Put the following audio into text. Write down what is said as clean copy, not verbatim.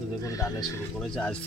দেখুন ডালে শুরু করেছে আজ।